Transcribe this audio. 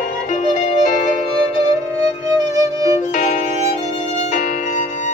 (no speech)